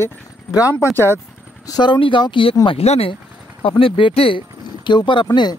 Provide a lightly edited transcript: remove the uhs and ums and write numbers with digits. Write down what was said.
ग्राम पंचायत सरौनी गांव की एक महिला ने अपने बेटे के ऊपर अपने